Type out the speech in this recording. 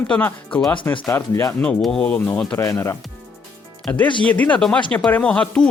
Класний старт для нового головного тренера. Де ж єдина домашня перемога туру?